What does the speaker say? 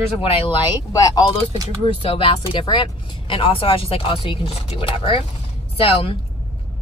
Of what I like, but all those pictures were so vastly different. And also I was just like, also you can just do whatever. So.